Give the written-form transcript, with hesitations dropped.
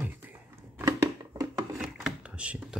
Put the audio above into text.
이게 다시.